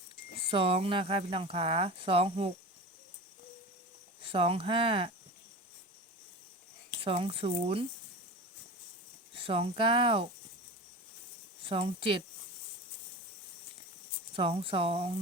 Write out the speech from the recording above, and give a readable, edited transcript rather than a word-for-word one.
2นะคะพี่น้องขา26 25 20 29 27 22